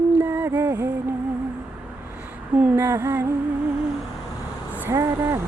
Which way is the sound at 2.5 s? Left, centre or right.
Centre.